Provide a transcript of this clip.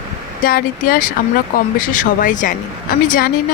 যার ইতিহাস আমরা কম বেশি সবাই জানি। আমি জানি না।